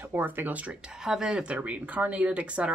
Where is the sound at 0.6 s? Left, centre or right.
Centre.